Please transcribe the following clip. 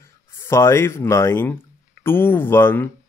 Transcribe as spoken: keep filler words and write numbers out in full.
five nine two one.